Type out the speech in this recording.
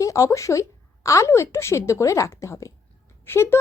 অবশ্যই আলু একটু সেদ্ধ করে রাখতে হবে। সেদ্ধ।